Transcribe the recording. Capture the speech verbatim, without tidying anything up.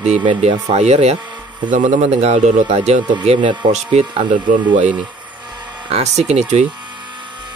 Di Mediafire ya. Teman-teman tinggal download aja untuk game Need for Speed Underground dua ini. Asik ini cuy.